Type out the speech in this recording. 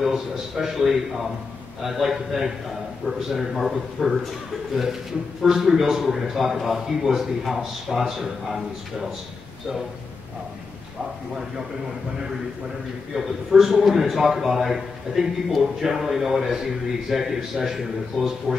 Bills, especially, I'd like to thank Representative Martwick for the first three bills we're going to talk about. He was the House sponsor on these bills. So, Bob, if you want to jump in whenever you feel. But the first one we're going to talk about, I think people generally know it as either the executive session or the closed portion.